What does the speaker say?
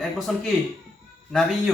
এক বচন কি? নাবিয়্যু।